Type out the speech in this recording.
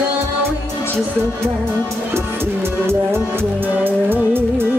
Just like mine, you feel like.